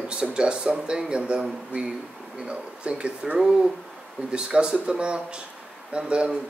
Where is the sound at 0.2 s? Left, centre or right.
Centre.